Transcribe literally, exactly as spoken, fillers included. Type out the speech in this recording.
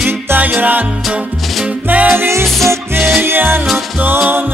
Está llorando, me dice que ya no tome.